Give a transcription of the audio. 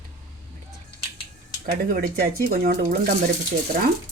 கடுகு வெடிச்சாச்சு. கொஞ்சோண்டு உளுந்தம்பருப்பு சேர்க்குறோம்.